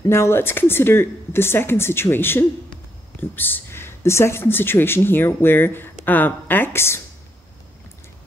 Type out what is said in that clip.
Now let's consider the second situation. Oops. The second situation here where x